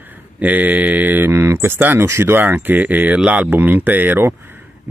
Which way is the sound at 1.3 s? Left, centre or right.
Right.